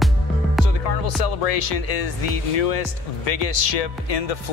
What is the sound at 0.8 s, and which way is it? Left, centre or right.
Speech, left.